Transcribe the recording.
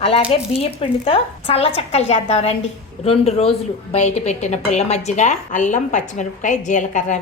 అలాగే బియ్య పిండితో చల్ల చెక్కలు చేద్దాం రండి. 2 రోజులు బయట పెట్టిన పుల్ల మజ్జిగ, అల్లం, పచ్చిమిరపకాయ, జీలకర్ర.